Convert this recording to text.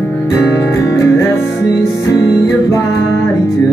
Let me see your body.